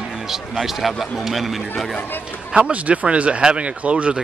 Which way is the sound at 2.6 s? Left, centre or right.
Right.